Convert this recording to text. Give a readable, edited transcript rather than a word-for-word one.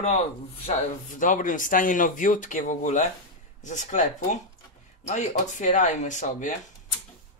W dobrym stanie, nowiutkie w ogóle, ze sklepu. No i otwierajmy sobie.